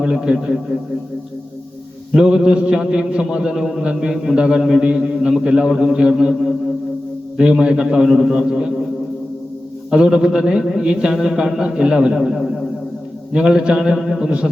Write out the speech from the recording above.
കേട്ട് ലോകത്ത് ശാന്തിയും സമാധാനവും നന്മയും ഉണ്ടാകാൻ വേണ്ടി നമുക്കെല്ലാവർക്കും ചേർന്ന് ദൈവമായ കർത്താവിനോട് പ്രാർത്ഥിക്കാം. അതോടൊപ്പം തന്നെ ഈ ചാനൽ കാണുന്ന എല്ലാവരും ഞങ്ങളുടെ ചാനൽ ഒന്ന്.